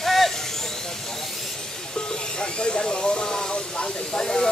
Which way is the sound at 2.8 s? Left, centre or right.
Left.